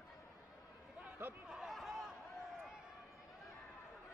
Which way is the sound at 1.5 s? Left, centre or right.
Centre.